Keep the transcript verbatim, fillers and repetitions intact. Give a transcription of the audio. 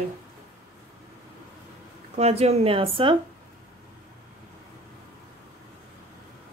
Кладем мясо.